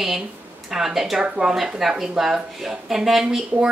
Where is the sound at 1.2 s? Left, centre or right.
Right.